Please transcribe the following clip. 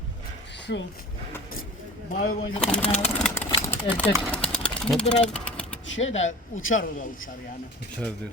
Şu mavi boncuklu bir tane erkek. Bu biraz şey de uçar, o da uçar yani. Uçar diyor.